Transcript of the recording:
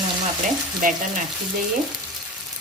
આમાં આપણે બેટર નાખી દઈએ.